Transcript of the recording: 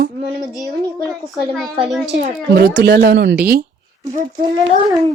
మనము దేవుని కొరకు ఫలము ఫలించినట్లు మృతులలో నుండి మృతులలో నుండి.